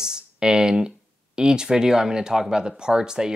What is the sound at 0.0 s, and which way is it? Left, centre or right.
Speech, centre.